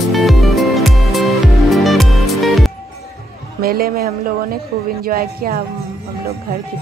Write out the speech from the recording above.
मेले में हम लोगों ने खूब एंजॉय किया। हम लोग घर की।